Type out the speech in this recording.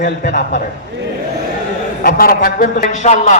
হেলতে না পারেন। আপনারা থাকবেন তো ইনশাআল্লাহ।